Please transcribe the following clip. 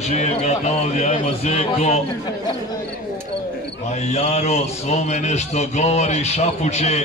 Čujem ga da ovdje, ajmo Zeko. A Jaro svome nešto govori, šapuće.